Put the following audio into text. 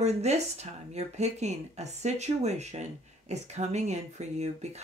This time you're picking a situation is coming in for you because